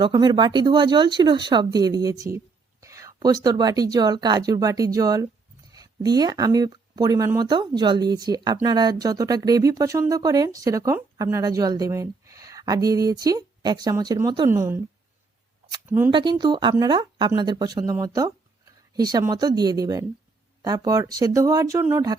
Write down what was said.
রকমের বাটি ধোয়া জল ছিল সব দিয়ে দিয়েছি। পোস্তর বাটির জল, কাজুর বাটির জল দিয়ে আমি পরিমাণ মতো জল দিয়েছি। আপনারা যতটা গ্রেভি পছন্দ করেন সেরকম আপনারা জল দেবেন। আর দিয়ে দিয়েছি 1 চামচের মতো নুন। নুনটা কিন্তু আপনারা আপনাদের পছন্দ মতো হিসাব মতো দিয়ে দেবেন। তারপর সেদ্ধ হওয়ার জন্য ঢাকা।